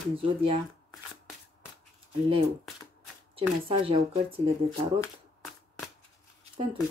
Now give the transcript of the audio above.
Din zodia Leu. Ce mesaje au cărțile de tarot pentru